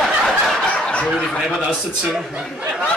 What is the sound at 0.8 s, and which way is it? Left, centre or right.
Speech, left.